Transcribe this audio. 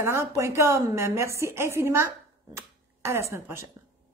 Merci infiniment. À la semaine prochaine.